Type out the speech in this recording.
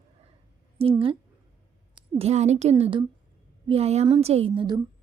നിങ്ങൾ ധ്യാനിക്കുന്നതും വ്യായാമം ചെയ്യുന്നതും.